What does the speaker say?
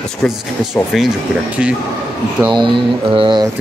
As coisas que o pessoal vende por aqui. Então, tem